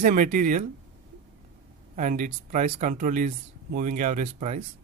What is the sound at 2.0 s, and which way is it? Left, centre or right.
Speech, right.